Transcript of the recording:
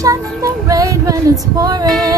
In the rain when it's pouring.